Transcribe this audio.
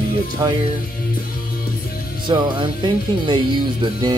The attire. So I'm thinking they used the